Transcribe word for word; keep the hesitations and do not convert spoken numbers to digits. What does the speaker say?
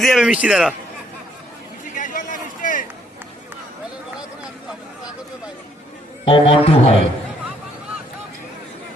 যাবে মিষ্টি দ্বারা। ও মন্টু ভাই।